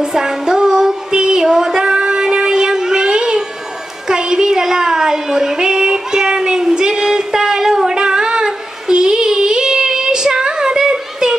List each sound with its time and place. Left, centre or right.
0.0 s music: centre
4.1 s child singing: centre